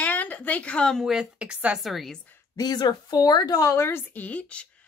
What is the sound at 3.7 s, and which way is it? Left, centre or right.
A woman's voice, left.